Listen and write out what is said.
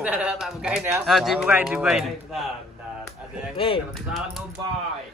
Udah, tak bukain ya. Ah, dibukain, dibukain. Bentar, bentar. Ada yang Nih. Salam boy.